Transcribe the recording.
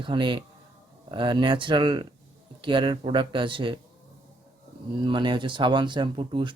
এখানে ন্যাচারাল কেয়ারের প্রোডাক্ট আছে, মানে হচ্ছে সাবান, শ্যাম্পু,।